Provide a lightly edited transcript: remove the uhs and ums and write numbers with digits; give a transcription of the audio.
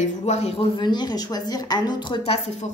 Vouloir y revenir et choisir un autre tas, c'est fort.